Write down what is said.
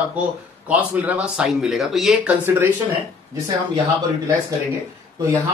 आपको कॉस मिल रहा है वहां साइन मिलेगा। तो ये एक कंसिडरेशन है जिसे हम यहां पर यूटिलाइज करेंगे। तो यहां।